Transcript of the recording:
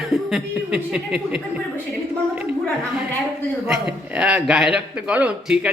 টুপি, উইশার্ট, full pant পরে বসে। আমি তোমার মতো বুড়া না, আমার গায়ের রক্ত গরম। হ্যাঁ, গায়ে রক্ত গরম, ঠিক আছে।